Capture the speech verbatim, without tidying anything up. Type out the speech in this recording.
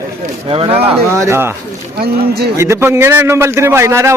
ആ. അഞ്ച്. ഇതിപ്പോ ഇങ്ങനെ എണ്ണുമ്പോഴത്തിന് വൈകുന്നേരം.